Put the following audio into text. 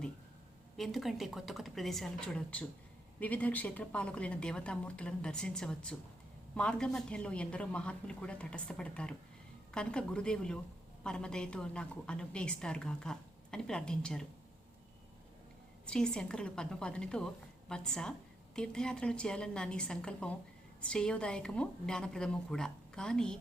ఎందుకంటే కొత్త కొత్త ప్రదేశాలను చూడవచ్చు, వివిధ క్షేత్రపాలకులైన దేవతామూర్తులను దర్శించవచ్చు. మార్గమధ్యంలో ఎందరో మహాత్ములు కూడా తటస్థపడతారు. కనుక గురుదేవులు పరమదయతో నాకు అనుజ్ఞ ఇస్తారుగాక అని ప్రార్థించారు. శ్రీ శంకరులు పద్మపాదునితో, వత్స, తీర్థయాత్రలు చేయాలన్న నీ సంకల్పం శ్రేయోదాయకము, జ్ఞానప్రదము కూడా. కానీ